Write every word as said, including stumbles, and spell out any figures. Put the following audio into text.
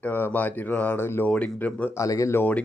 മാറ്റിയിട്ടുള്ളതാണ് loading drum അല്ലെങ്കിൽ loading.